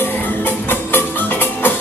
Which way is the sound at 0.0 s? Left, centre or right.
Left.